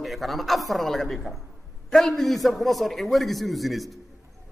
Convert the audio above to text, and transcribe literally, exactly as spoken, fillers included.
Dhici kara ama afarna waa laga dhigi karaa. Qalbigiisa kuma soo dhicin weligiis inuu zinaysto.